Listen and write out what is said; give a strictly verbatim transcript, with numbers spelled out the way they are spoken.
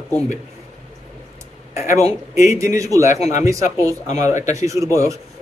কমবে। এবং এই জিনিসগুলো এখন আমি সাপোজ আমার একটা শিশুর বয়স।